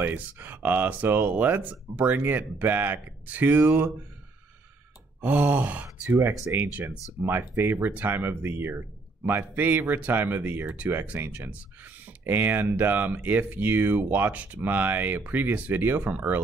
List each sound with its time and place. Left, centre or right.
0.0 s speech: right
5.2 s speech: right